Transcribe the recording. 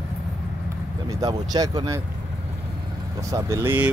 Let me double check on it, because I believe